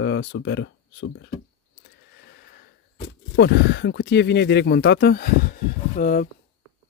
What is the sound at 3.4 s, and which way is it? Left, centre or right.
Speech, left.